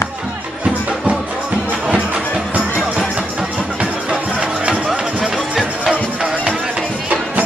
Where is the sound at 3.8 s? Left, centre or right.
Right.